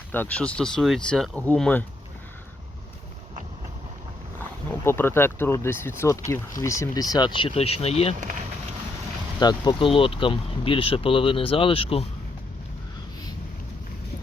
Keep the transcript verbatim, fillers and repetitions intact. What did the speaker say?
Так, що стосується гуми, ну, по протектору десь відсотків вісімдесят ще точно є. Так, по колодкам більше половини залишку.